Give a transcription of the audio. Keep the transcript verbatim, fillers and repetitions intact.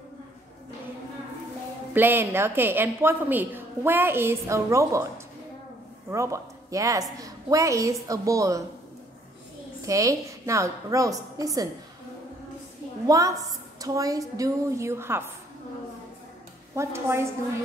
Plane. Okay, and point for me. Where is a robot? Robot. Yes. Where is a ball? Okay. Now, Rose, listen. What toys do you have? What toys do you